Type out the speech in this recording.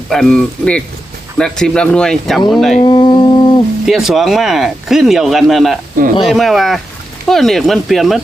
อันเลขหลักสิบหลักหน่วยจำบ่ได้ เที่ยสองมาคืนเดียวกันนั่นน่ะเลยมาว่าโอ้ยเลขมันเปลี่ยนมัน